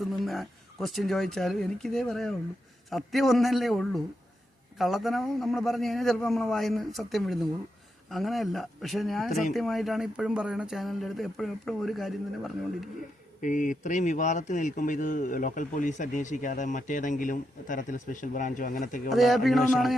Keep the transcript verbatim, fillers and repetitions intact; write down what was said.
നിന്ന് ക്വസ്റ്റ്യൻ ചോദിച്ചാലും എനിക്കിതേ പറയാനുള്ളൂ. സത്യം ഒന്നല്ലേ ഉള്ളൂ. കള്ളത്തനം നമ്മൾ പറഞ്ഞു കഴിഞ്ഞാൽ ചിലപ്പോൾ നമ്മളെ വായിന്ന് സത്യം വിഴുന്നു പോകും. അങ്ങനെയല്ല. പക്ഷെ ഞാൻ സത്യമായിട്ടാണ് ഇപ്പോഴും പറയണ. ചാനലിന്റെ അടുത്ത് എപ്പോഴും എപ്പോഴും ഒരു കാര്യം തന്നെ പറഞ്ഞുകൊണ്ടിരിക്കുക. ഈ ഇത്രയും വിവാദത്തിൽ നിൽക്കുമ്പോൾ ഇത് ലോക്കൽ പോലീസ് അന്വേഷിക്കാതെ മറ്റേതെങ്കിലും തരത്തിൽ സ്പെഷ്യൽ ബ്രാഞ്ചോ അങ്ങനത്തെ അത് ഏൽപ്പിക്കണമെന്നാണ്.